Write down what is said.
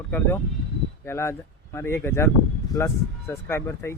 કરજો. પહેલાં જ મારે 1000+ સબસ્ક્રાઈબર થઈ.